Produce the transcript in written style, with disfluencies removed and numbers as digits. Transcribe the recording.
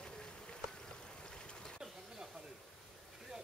담그나 칼을. 그래야.